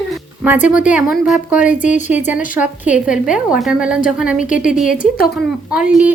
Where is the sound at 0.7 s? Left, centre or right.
Centre.